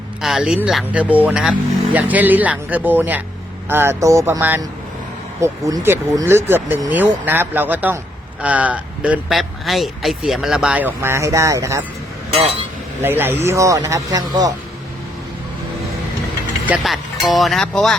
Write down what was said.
ลิ้นหลังเทอร์โบนะครับ อย่างเช่นลิ้นหลังเทอร์โบเนี่ย โตประมาณ 6 หุน 7 หุนหรือเกือบ 1 นิ้วนะครับ เราก็ต้อง เดินแป๊บให้ไอเสียมันระบายออกมาให้ได้นะครับ ก็หลาย ๆ ยี่ห้อนะครับ ช่างก็ จะตัดคอนะครับ เพราะว่า